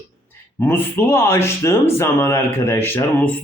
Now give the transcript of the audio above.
Musluğu açtığım zaman arkadaşlar, musluğu